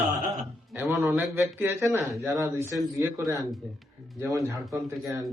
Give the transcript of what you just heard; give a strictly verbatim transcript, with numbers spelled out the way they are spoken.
এমন অনেক ব্যক্তি আছে না যারা রিসেন্ট বিয়ে করে আনছে, যেমন ঝাড়খণ্ড থেকে আনছে।